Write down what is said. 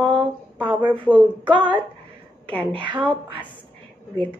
All-powerful God can help us with